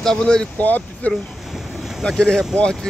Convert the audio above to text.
Estava no helicóptero, naquele repórter.